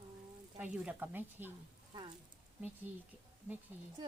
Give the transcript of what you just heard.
ไปอยู่กับแม่ชี ค่ะ แม่ชีแม่ชี